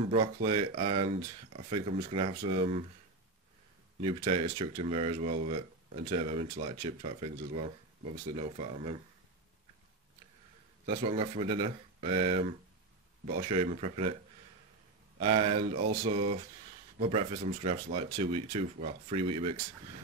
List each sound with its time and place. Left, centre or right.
0.1 s speech: centre
4.0 s speech: centre
10.9 s speech: centre
15.1 s speech: centre
18.1 s speech: right
18.6 s speech: centre